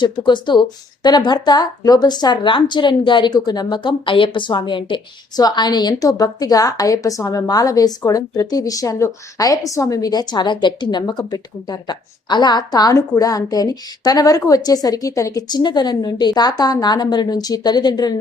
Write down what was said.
చెప్పుకొస్తూ తన భర్త global star Ram Charan గారికి ఒక నమ్మకం అయ్యప్ప స్వామి అంటే. సో ఆయన ఎంతో భక్తిగా అయ్యప్ప స్వామి మాల వేసుకోవడం, ప్రతి విషయంలో అయ్యప్ప స్వామి మీద చాలా గట్టి నమ్మకం పెట్టుకుంటారట. అలా తాను కూడా అంతే అని, తన వరకు వచ్చేసరికి తనకి చిన్నతనం నుండి తాత నానమ్మల నుంచి తల్లిదండ్రుల